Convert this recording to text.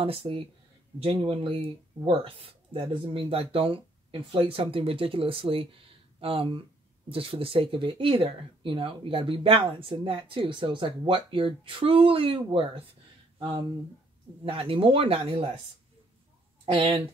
Honestly, genuinely worth. That doesn't mean like don't inflate something ridiculously just for the sake of it either. You know, you got to be balanced in that too. So it's like what you're truly worth. Not any more, not any less. And